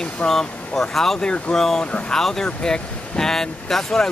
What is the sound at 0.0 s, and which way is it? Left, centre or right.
Speech, centre.